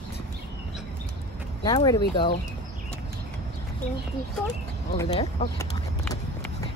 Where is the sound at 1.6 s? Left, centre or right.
Centre.